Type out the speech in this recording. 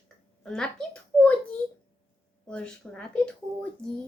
На підході. Коржик на підході.